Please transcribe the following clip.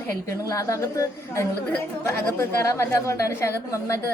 Help ചെയ്യണം. നിങ്ങൾ അതകത്ത്, നിങ്ങൾക്ക് അകത്ത് കയറാൻ പറ്റാത്തതുകൊണ്ടാണ്. പക്ഷെ അകത്ത് നന്നായിട്ട്.